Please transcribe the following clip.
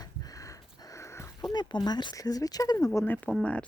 Вони померзли, звичайно, вони померзли.